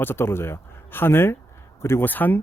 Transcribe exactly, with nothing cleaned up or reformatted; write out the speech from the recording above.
맞아떨어져요. 하늘 그리고 산.